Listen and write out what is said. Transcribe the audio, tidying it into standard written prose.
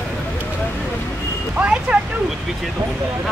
ओए छोटू। कुछ भी चाहिए तो बोलो।